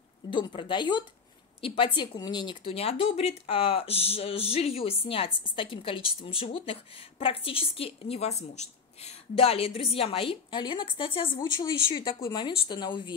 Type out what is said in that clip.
Дом продает, ипотеку мне никто не одобрит, а жилье снять с таким количеством животных практически невозможно. Далее, друзья мои, Лена, кстати, озвучила еще и такой момент, что она уверена,